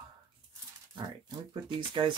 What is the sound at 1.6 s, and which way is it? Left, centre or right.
Speech, right.